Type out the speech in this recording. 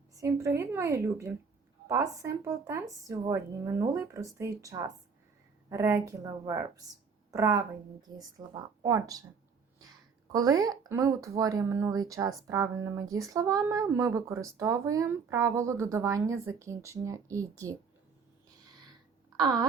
Всім привіт, мої любі! Past Simple Tense сьогодні минулий простий час. Regular verbs. Правильні дієслова. Отже, коли ми утворюємо минулий час правильними дієсловами, ми використовуємо правило додавання закінчення ed. А